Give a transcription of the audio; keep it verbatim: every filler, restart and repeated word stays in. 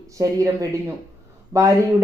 ശരീരം വെടിഞ്ഞു. ഭാര്യയുടെ.